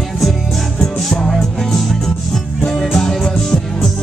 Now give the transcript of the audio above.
Dancing at the bar. Everybody was dancing.